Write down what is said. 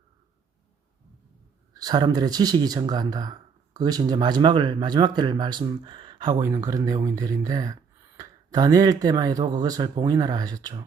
사람들의 지식이 증가한다. 그것이 이제 마지막 때를 말씀하고 있는 그런 내용인들인데, 다니엘 때만 해도 그것을 봉인하라 하셨죠.